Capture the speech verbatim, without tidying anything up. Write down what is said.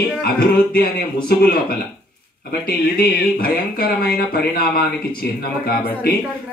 అభివృద్ధి అనే ముసుగు లోపల. కాబట్టి ఇది భయంకరమైన పరిణామానికి చిహ్నము. కాబట్టి.